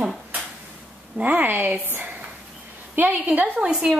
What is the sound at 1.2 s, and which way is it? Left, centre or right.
A woman's voice, right.